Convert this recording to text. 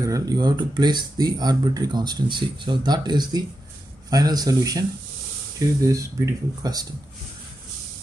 You have to place the arbitrary constant c. So that is the final solution to this beautiful question.